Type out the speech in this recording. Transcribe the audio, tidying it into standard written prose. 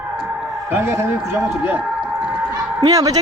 Kanka gel sen benim kucağıma otur gel. Mia bacak.